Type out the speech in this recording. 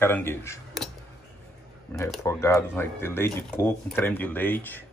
Caranguejo. Refogado, vai ter leite de coco, creme de leite.